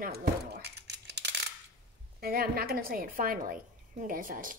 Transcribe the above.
Not Luinor. And then I'm not gonna say it finally. I guess that's